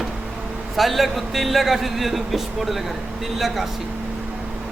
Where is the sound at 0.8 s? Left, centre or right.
Centre.